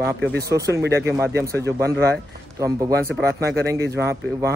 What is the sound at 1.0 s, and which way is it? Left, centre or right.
Speech, centre.